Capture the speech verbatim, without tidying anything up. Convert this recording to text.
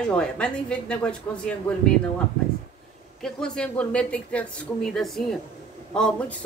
Joia. Mas não inventa negócio de cozinha gourmet não, rapaz. Porque cozinha gourmet tem que ter essas comidas assim, ó, muito.